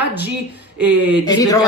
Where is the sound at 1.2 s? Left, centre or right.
Centre.